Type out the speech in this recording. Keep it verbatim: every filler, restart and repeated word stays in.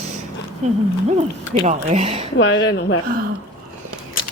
พี่น้องเอ้ย ไว้เลยน้องแพร